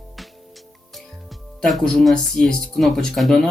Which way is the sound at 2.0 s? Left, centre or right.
Centre.